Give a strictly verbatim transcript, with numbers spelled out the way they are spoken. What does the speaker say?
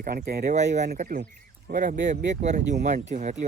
કારણ કે રેવા આવ્યા ને કેટલું વરસ, બે બે એક વર્ષ જેવું માંડ થયું એટલી.